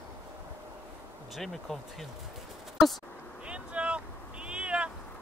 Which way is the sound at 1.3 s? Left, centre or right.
Centre.